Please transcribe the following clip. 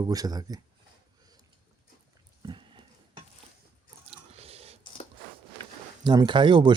বসে থাকে। আমি খাই, ও বসে।